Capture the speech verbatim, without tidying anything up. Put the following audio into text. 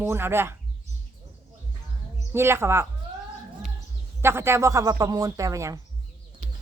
มูลเอาเด้อ นี่แหละเขาว่า เจ้าเข้าใจบ่คำว่าประมูลแปลว่าหยัง